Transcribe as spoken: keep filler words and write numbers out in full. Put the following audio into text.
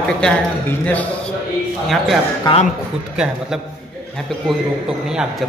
पे क्या है बिजनेस, यहाँ पे आप काम खुद का है, मतलब यहाँ पे कोई रोक टोक नहीं, आप जब।